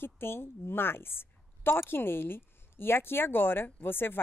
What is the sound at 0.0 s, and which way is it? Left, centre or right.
A woman's voice, left.